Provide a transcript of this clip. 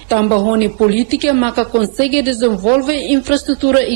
Tanba ho nia polítika maka konsege dezenvolve infraestrutura.